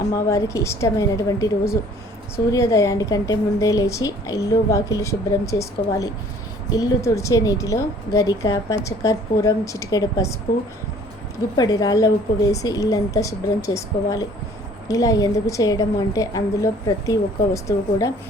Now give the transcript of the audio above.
అమ్మవారికి ఇష్టమైనటువంటి రోజు. సూర్యోదయానికంటే ముందే లేచి ఇల్లు వాకిలు శుభ్రం చేసుకోవాలి. ఇల్లు తుడిచే నీటిలో గరిక, పచ్చకర్పూరం, చిటికెడు పసుపు, గుప్పడి రాళ్ళ ఉప్పు వేసి ఇల్లంతా శుభ్రం చేసుకోవాలి. ఇలా ఎందుకు చేయడం అంటే అందులో ప్రతి ఒక్క వస్తువు కూడా.